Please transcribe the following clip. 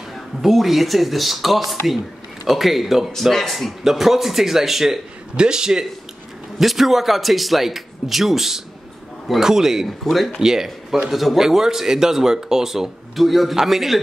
Booty, it tastes disgusting. Okay, the protein tastes like shit. This shit, this pre-workout tastes like juice. What, Kool-Aid. Kool-Aid? Yeah. But does it work? It works. It does work also. Do you feel it?